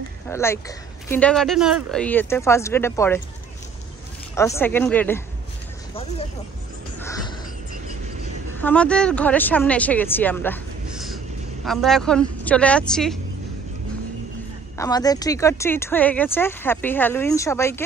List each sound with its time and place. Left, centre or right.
0.3 s speech: centre
4.4 s speech: centre
7.0 s a sound: centre
8.5 s speech: centre
14.8 s speech: centre